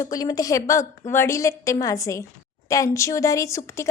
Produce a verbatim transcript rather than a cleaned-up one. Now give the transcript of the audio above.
छकुली म्हणते, हे बघ, वडील आहेत ते माझे, त्यांची उधारी चुकती.